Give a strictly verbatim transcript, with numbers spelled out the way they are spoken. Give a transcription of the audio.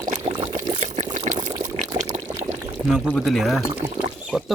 நான் உப்பு பத்தலையா? கொத்த.